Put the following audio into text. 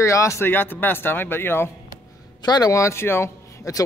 Curiosity got the best of me, but you know, tried it once, you know, it's a